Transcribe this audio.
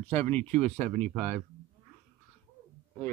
72 of 75.